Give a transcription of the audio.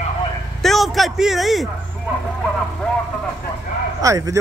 Tem ovo caipira aí? Aí, vendeu.